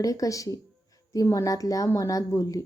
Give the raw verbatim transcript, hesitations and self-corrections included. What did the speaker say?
कशी? ती मनातल्या मनात बोलली.